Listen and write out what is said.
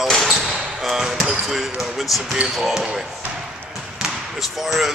And hopefully win some games along the way. As far